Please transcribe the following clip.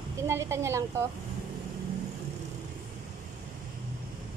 Pinalitan niya lang to.